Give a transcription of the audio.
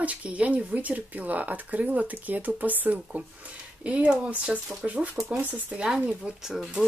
Я не вытерпела, открыла таки эту посылку. И я вам сейчас покажу, в каком состоянии вот был.